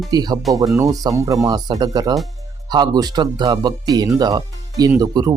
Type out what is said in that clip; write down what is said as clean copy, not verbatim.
ಹಬ್ಬವನ್ನು ಸಂಭ್ರಮ, ಸಡಗರ ಹಾಗೂ ಶ್ರದ್ಧಾ ಭಕ್ತಿಯಿಂದ ಇಂದು.